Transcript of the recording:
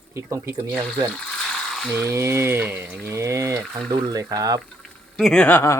พริกต้องพริกแบบนี้นะเพื่อนๆ นี่ อย่างนี้ทั้งดุ้นเลยครับ